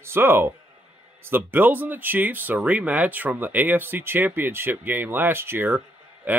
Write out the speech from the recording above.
So, it's the Bills and the Chiefs, a rematch from the AFC Championship game last year.